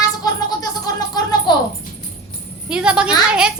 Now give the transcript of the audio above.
असं करू नको, तसं करू नको, करू नको. हिचं बघितलं हेच.